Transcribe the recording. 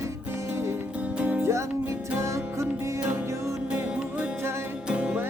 ดี ยังมีเธอคนเดียวอยู่ในหัวใจไม่